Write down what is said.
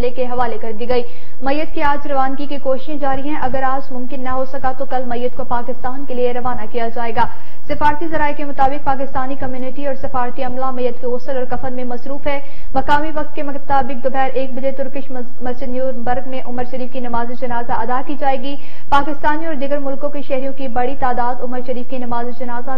के हवाले कर दी गई। मैयत की आज रवानगी की कोशिशें जारी हैं। अगर आज मुमकिन न हो सका तो कल मैयत को पाकिस्तान के लिए रवाना किया जाएगा। सिफारती जराये के मुताबिक पाकिस्तानी कम्युनिटी और सफारती अमला मैयत के गुस्ल और कफन में मसरूफ है। मकामी वक्त के मुताबिक दोपहर 1 बजे तुर्किश मस्जिद न्यूरनबर्ग में उमर शरीफ की नमाज जनाजा अदा की जाएगी। पाकिस्तानी और दीगर मुल्कों के शहरियों की बड़ी तादाद उमर शरीफ की नमाज जनाजा।